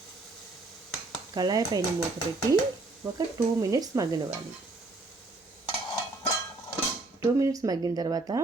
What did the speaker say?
కళాయి పైన మూత పెట్టి ఒక 2 మినిట్స్ మగ్గనివ్వాలి. 2 మినిట్స్ మగ్గిన తర్వాత.